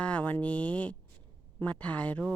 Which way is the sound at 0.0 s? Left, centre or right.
Centre.